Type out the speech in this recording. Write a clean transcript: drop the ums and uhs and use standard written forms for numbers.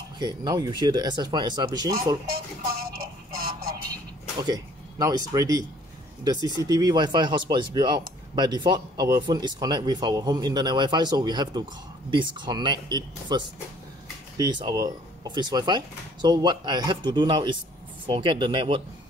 Okay, now you hear the access point establishing. Okay, now it's ready. The CCTV Wi-Fi hotspot is built out. By default, our phone is connected with our home internet Wi-Fi, so we have to disconnect it first. This is our office Wi-Fi. So what I have to do now is forget the network.